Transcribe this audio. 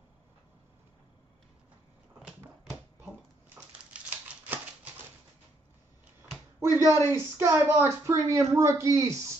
We've got a Skybox Premium Rookie